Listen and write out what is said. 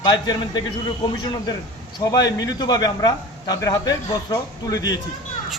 Vice chairman থেকে শুরু কমিশনারদের সবাই মিলিতভাবে আমরা তাদের হাতে বস্ত্র তুলে দিয়েছি।